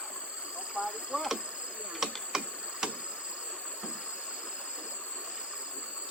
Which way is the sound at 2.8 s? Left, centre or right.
Right.